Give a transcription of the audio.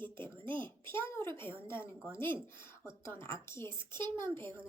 때문에 피아노를 배운다는 거는 어떤 악기의 스킬만 배우는